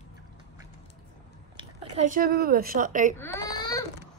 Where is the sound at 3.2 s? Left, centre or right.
Centre.